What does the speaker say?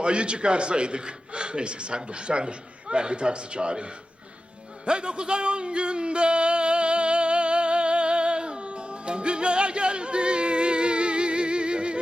Ayı çıkarsaydık. Neyse sen dur, sen dur. Ben bir taksi çağırayım. Hey 9 ay 10 günde dünyaya geldi.